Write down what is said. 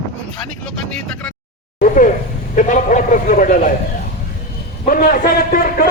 स्थानिक लोकांनी ही तक्रार होतोय, हे मला थोडा प्रश्न पडलेला आहे. पण अशा व्यक्तीवर.